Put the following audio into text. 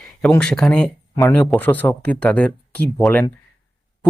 এবং সেখানে মাননীয় পর্ষদ সভাপতি তাদের কি বলেন।